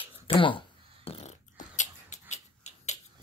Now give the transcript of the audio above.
Come on.